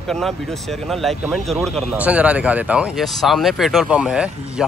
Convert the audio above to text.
करना, video share करना, like comment जरूर करना। जरा दिखा देता हूँ, ये सामने पेट्रोल पंप है।